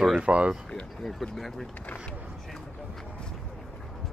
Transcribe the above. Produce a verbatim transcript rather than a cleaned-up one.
thirty-five. Yeah, you want to put it down here?